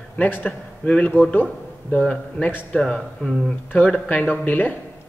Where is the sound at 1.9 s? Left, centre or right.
Centre.